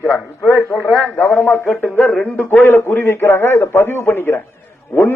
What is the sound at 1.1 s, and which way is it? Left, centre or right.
A man's voice, left.